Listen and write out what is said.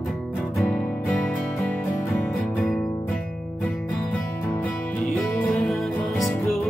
You and I must go.